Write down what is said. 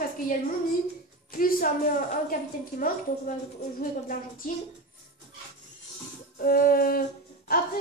Parce qu'il y a le Moumi, plus un capitaine qui manque, donc on va jouer contre l'Argentine. Après,